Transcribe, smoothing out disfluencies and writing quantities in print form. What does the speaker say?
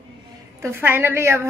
तो फाइनली अब।